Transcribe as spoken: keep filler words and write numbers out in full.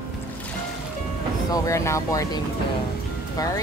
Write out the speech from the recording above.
So we are now boarding the ferry.